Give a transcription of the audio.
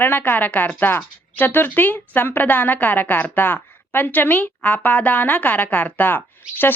ಕರಣಕಾರಕಾರ್ಥ, Chaturthi ಸಂಪ್ರದಾನ ಕಾರಕಾರ್ಥ, Panchami ಆಪಾದಾನ ಕಾರಕಾರ್ಥ.